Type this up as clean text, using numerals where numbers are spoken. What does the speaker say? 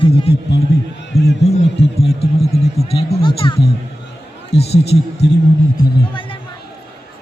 দিতে পারবে? বলো গোলরক্ষক ভাই, তোমার এখানে কি জাদু আছে? তাই এসেছি ত্রিমণির খেলা।